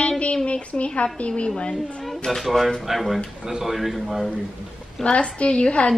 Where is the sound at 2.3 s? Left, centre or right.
Centre.